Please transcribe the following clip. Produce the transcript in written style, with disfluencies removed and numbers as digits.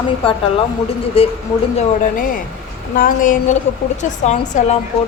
சாமி பாட்டெல்லாம் முடிஞ்சுது. முடிஞ்ச உடனே நாங்கள் எங்களுக்கு பிடிச்ச சாங்ஸ் எல்லாம் போட்டு.